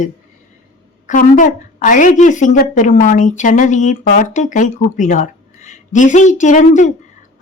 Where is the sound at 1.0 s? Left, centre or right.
Left.